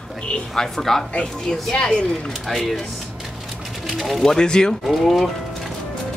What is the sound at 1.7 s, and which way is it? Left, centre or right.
Speech, left.